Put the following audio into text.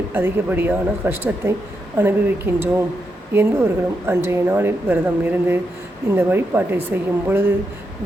அதிகப்படியான கஷ்டத்தை அனுபவிக்கின்றோம் என்பவர்களும் அன்றைய நாளில் விரதம் இருந்து இந்த வழிபாட்டை செய்யும் பொழுது.